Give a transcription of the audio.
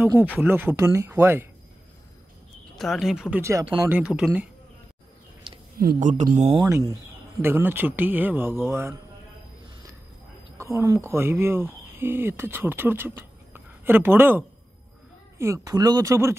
ଆଉ କ'ଣ ଫୁଲ ଫୁଟୁନି? ହ୍ୱାଇ? ତାଠି ହିଁ ଫୁଟୁଛି, ଆପଣଙ୍କଠି ହିଁ ଫୁଟୁନି। Good morning. ଦେଖୁନ ଚୁଟି, ହେ ଭଗବାନ, କ'ଣ ମୁଁ କହିବି ଆଉ? ଏତେ ଛୋଟ ଛୋଟ ଚୁଟି। ଏରେ ପୋଡ଼, ଏ ଫୁଲ ଗଛ ଉପରେ।